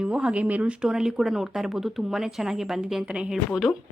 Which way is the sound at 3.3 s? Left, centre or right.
Centre.